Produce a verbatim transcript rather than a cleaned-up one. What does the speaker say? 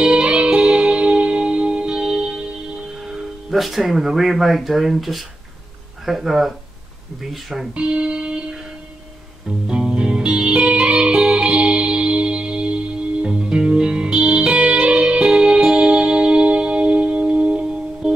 This time on the way back down, just hit that B string.